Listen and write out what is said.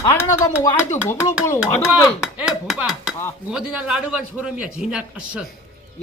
આને તો હું વાંચ્યું ભોપલું બોલું વાઢું ભાઈ. એ ભોપા, ગોદીના લાડવા છોરમિયા જીના અસર.